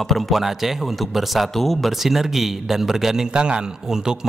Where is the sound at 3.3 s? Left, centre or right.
Centre.